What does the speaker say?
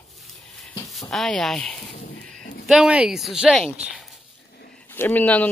Ai, ai. Então é isso, gente. Terminando.